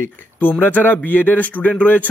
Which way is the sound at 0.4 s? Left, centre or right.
Left.